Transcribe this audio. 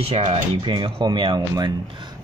接下来，影片后面我们。